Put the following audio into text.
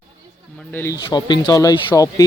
मंडळी, शॉपिंग चालू आहे, शॉपिंग.